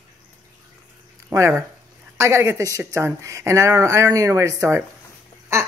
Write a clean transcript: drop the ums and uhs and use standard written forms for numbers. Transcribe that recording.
Whatever. I got to get this shit done. And I don't even know where to start.